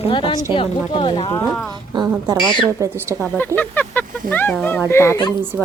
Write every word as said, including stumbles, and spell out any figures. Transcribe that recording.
First time అనమాట మేము కూడా. తర్వాత రోజు ప్రతిష్ట కాబట్టి ఇంకా వాడి తాతని చూసి.